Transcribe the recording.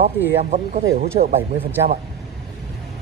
Thì em vẫn có thể hỗ trợ 70% ạ.